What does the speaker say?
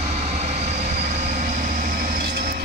(no speech)